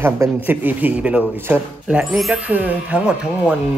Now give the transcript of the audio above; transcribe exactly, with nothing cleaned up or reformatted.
ทำเป็น สิบ อี พี ไปเลยเชิดและนี่ก็คือทั้งหมดทั้งมวล